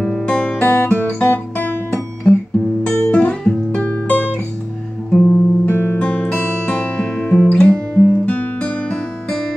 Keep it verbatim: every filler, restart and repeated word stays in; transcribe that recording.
(no speech)